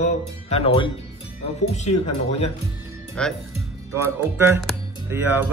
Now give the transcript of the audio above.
Hà Nội, ở Phú Xuyên, Hà Nội nha. Đấy. Rồi ok. Thì.